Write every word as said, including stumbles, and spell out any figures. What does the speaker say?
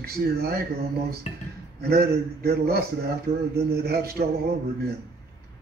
You see her ankle almost, and they'd, they'd lusted after her, and then they'd have to start all over again.